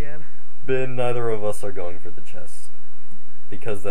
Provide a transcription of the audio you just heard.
Ben, neither of us are going for the chest. Because